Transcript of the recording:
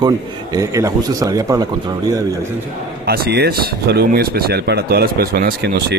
Con el ajuste salarial para la Contraloría de Villavicencio. Así es, un saludo muy especial para todas las personas que nos siguen.